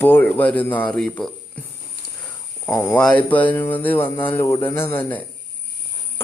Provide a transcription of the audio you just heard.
ഇപ്പോൾ വരുന്ന അറിയിപ്പ്. വായ്പ അനുമതി വന്നാൽ ഉടനെ തന്നെ.